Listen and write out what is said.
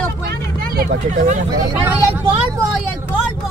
Pero y el polvo, y el polvo.